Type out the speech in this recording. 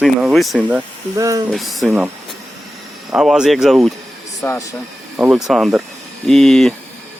Сина, ви син, да? Да. Ось з сином. А вас як зовуть? Саша. Олександр. І.